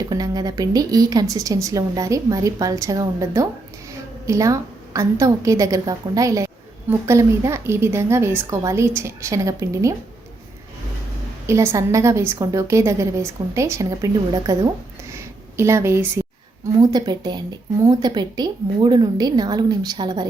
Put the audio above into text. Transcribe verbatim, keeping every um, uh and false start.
పెట్టుకున్నాం కదా పిండి, ఈ కన్సిస్టెన్సీలో ఉండాలి, మరీ పల్చగా ఉండొద్దు. ఇలా అంతా ఒకే దగ్గర కాకుండా ఇలా ముక్కల మీద ఈ విధంగా వేసుకోవాలి శనగపిండిని. ఇలా సన్నగా వేసుకోండి, ఒకే దగ్గర వేసుకుంటే శనగపిండి ఉడకదు. ఇలా వేసి మూత పెట్టేయండి. మూత పెట్టి మూడు నుండి నాలుగు నిమిషాల వరకు.